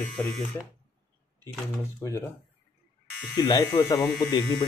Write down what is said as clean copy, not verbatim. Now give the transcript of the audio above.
इस तरीके से, ठीक है। इसको ज़रा इसकी लाइफ सब हमको देखनी पड़ेगी।